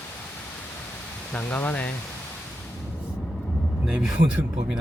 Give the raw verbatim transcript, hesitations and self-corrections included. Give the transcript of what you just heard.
난감하네. 내비 보는 법이.